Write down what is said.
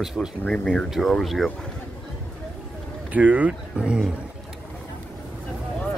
Was supposed to meet me here 2 hours ago. Dude.